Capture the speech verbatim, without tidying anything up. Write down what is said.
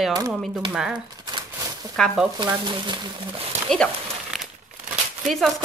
O Homem do Mar, o caboclo lá do meio do negócio. Então, fiz as